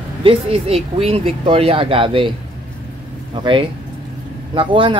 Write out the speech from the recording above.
This is a Queen Victoria agave. Okay? Nakuha na.